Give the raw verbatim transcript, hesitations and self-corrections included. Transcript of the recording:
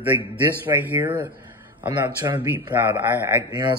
Like this right here, I'm not trying to be proud. I, I you know what I'm